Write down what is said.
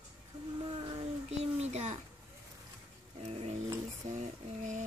Come on, give me the eraser.